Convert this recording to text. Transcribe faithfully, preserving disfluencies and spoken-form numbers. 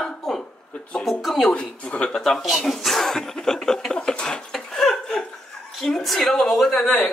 짬뽕, 그치. 뭐 볶음 요리, 누가 나 짬뽕 하는 김치 이런 거 먹을 때는.